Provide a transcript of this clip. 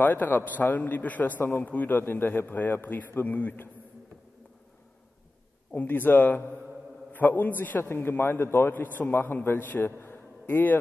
Weiterer Psalm, liebe Schwestern und Brüder, den der Hebräerbrief bemüht, um dieser verunsicherten Gemeinde deutlich zu machen, welche Ehre.